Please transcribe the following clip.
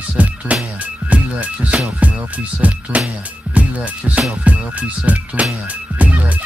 Settle down. Relax yourself, girl, please settle down. Relax yourself, girl, please settle down. Relax.